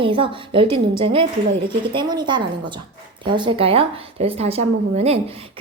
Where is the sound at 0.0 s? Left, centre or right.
Centre.